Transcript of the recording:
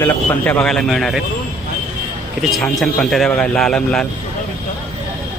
आपल्याला पंत्या बघायला मिळणार आहेत. किती छान छान पंत्या त्या बघा, लालम लाल.